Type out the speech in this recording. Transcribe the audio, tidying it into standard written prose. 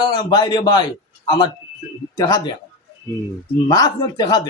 বাইরে ভাই, আমার দেখা দে, মাছ দেখা দে।